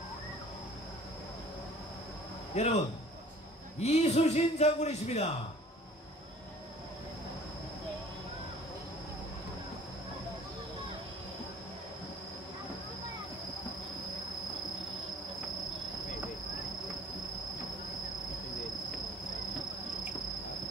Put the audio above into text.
여러분, 이순신 장군이십니다.